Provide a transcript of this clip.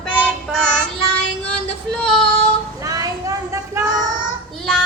Paper. Lying on the floor. Lying on the floor.